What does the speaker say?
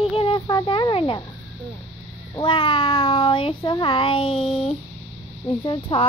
You gonna fall down or no? No. Wow, you're so high. You're so tall.